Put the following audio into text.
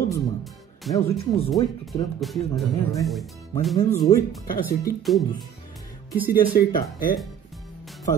Mano. Né? Os últimos 8 trampos que eu fiz, mais ou menos, né? 8. Mais ou menos 8. Cara, acertei todos. O que seria acertar? É fazer.